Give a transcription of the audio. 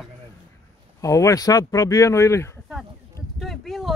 A ovo je sad probijeno ili? Sad, to je bilo.